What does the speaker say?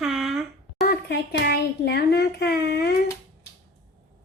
ทอดไข่ไก่อีกแล้วนะคะ